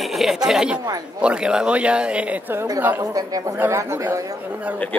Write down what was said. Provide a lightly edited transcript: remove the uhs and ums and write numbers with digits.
Este año, porque vamos ya, esto es una locura, una locura.